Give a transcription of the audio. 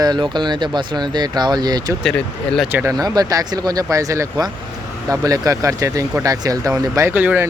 Local అయితే బస్సులో అయితే ట్రావెల్ చేయొచ్చు, తిరిగి వెళ్ళొచ్చు ఎటన్నా. బట్ ట్యాక్సీలు కొంచెం పైసలు ఎక్కువ, డబ్బులు ఎక్కువ ఖర్చు అయితే. ఇంకో ట్యాక్సీ వెళ్తూ ఉంది. బైకులు చూడండి.